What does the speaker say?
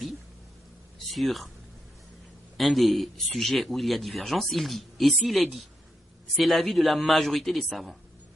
Sur un des sujets où il y a divergence, il dit, et s'il est dit, c'est l'avis de la majorité des savants.